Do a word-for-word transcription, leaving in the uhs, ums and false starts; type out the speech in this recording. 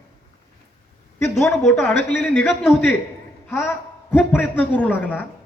ते दोन बोट अडकलेले निघत नव्हते. हा खूप प्रयत्न करू लागला.